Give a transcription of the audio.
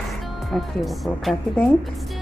Aqui eu vou colocar aqui dentro.